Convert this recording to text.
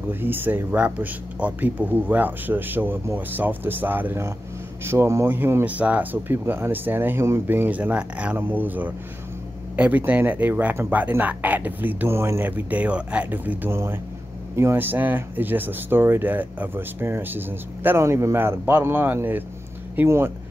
He say rappers or people who rap should show a more softer side of them, show a more human side so people can understand that human beings are not animals, or everything that they rapping about, they're not actively doing every day or actively doing. You understand? It's just a story that of experiences, and that don't even matter. Bottom line is, he want.